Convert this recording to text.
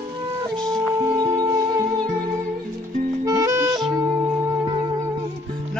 Не спіши.